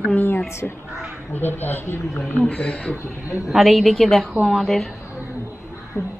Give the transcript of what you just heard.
ঘুমিয়ে আছে। আর এই দিকে দেখো আমাদের।